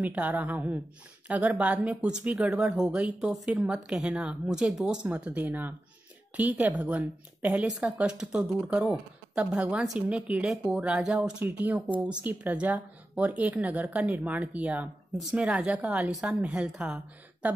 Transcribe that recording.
मिटा रहा हूँ। अगर बाद में कुछ भी गड़बड़ हो गई तो फिर मत कहना, मुझे दोष मत देना। ठीक है भगवान, पहले इसका कष्ट तो दूर करो। तब भगवान शिव ने कीड़े को, राजा और चींटियों को, उसकी प्रजा और एक नगर का निर्माण किया, जिसमें राजा का आलीशान महल था। तब।